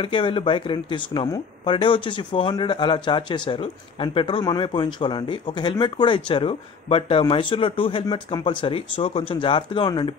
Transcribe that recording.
అక్కడికే వెళ్ళి bike rent తీసుకున్నాము. పర్ డే వచ్చేసి 400 అలా ఛార్జ్ చేశారు. అండ్ పెట్రోల్ మనమే పోయించుకోవాలండి. ఒక హెల్మెట్ కూడా ఇచ్చారు. But మైసూర్లో 2 helmets compulsory. So కొంచెం జాగ్రత్తగా ఉండండి.